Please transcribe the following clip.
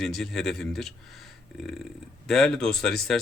Birincil hedefimdir. Değerli dostlar, isterseniz